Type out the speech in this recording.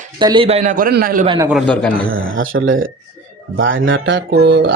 তাহলে এই বায়না করেন, না হলে বায়না করার দরকার নেই। হ্যাঁ, আসলে বায়নাটা।